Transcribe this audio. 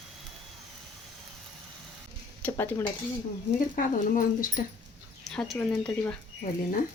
ಚಪಾತಿ ಮಾಡತ್ತೀನಿ. ನೀರು ಕಾದವ ನಮ್ಮ ಒಂದಿಷ್ಟು. ಹಚ್ಚ ಬಂದಂತದಿವ. ಒಲಿನ.